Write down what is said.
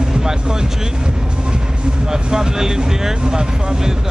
My country, my family live there, my family is